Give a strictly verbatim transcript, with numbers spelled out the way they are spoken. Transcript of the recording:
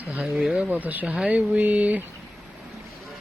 Sa highway, oh, mao to siya highway.